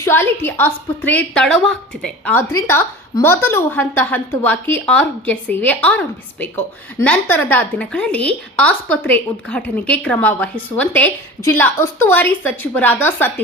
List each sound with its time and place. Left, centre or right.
0.0 s a woman's voice: centre